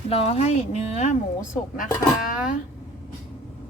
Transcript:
รอให้เนื้อหมูสุกนะคะ